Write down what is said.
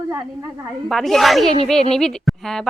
জানি না গাইস। বাদিকে বাদিকে নিবে নিবি, হ্যাঁ।